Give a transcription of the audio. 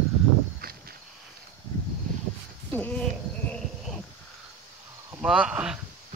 Mak.